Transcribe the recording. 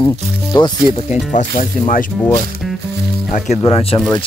Torcer para que a gente faça umas imagens boas aqui durante a noite.